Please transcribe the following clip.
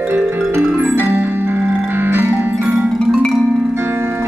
(no speech)